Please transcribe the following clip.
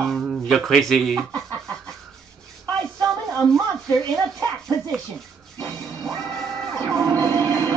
You're crazy. I summon a monster in attack position.